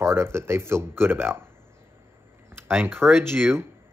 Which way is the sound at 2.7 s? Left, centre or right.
Right.